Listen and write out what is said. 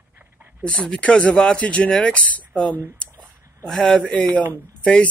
This is because of optogenetics. I have a phase